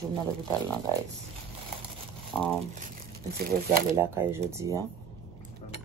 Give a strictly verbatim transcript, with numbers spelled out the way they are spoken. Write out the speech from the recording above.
Nan lopital lan, guys. Um, m sipoze ale lakay jodi an.